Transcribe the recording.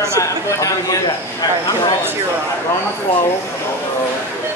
I'm going down the end. All right, I'm rolling. Run flow.